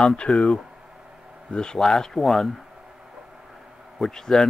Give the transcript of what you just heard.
To this last one, which then